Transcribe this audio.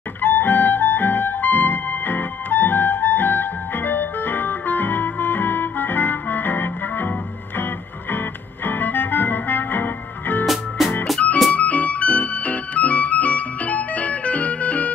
(no speech)